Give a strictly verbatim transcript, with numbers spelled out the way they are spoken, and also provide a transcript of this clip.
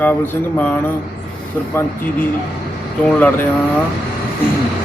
کابل سنگھ مان سرپنچی دی چون لڑ رہیا ہاں۔